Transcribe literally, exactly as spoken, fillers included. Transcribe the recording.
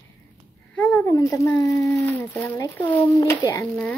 Halo teman-teman, assalamualaikum. Ini Diana.